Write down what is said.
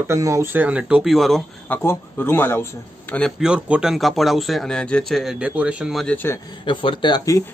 કોટનનો આવશે અને ટોપીવાળો આખો રૂમાલ આવશે અને પ્યોર કોટન કાપડ આવશે. અને જે છે એ ડેકોરેશનમાં જે છે એ ફરતે આખી.